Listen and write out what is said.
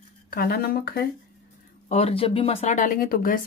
काला नमक है। और जब भी मसाला डालेंगे तो गैस